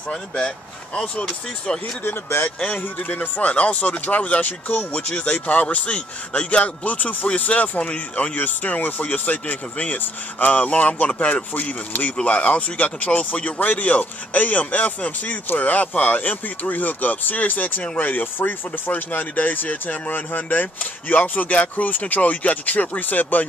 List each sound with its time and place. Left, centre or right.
0.9 s a man's voice: centre
2.4 s speech: left
5.1 s a man's voice: left